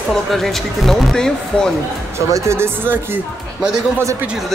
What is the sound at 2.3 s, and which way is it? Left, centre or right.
Speech, right.